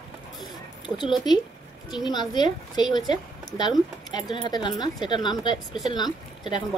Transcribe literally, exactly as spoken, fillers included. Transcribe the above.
কচুলতি চিংড়ি মাছ দিয়ে সেই হয়েছে দারুণ, একজনের হাতের রান্না, সেটার নামটা স্পেশাল নাম, সেটা এখন।